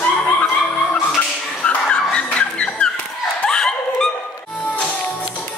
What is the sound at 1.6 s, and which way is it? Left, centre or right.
Vehicle, left.